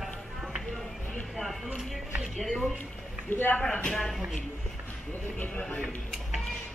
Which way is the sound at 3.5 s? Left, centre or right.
Left.